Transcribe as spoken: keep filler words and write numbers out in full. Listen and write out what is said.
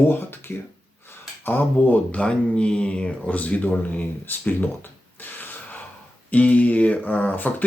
Здогадки або дані розвідувальної спільноти. І фактично.